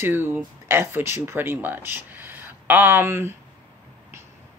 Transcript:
To F with you pretty much.